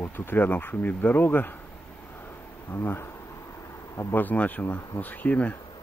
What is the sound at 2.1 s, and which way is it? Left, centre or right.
Insect, left.